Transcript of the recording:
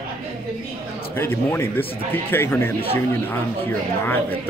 Hey, good morning. This is the PK Hernandez Jr. And I'm here live at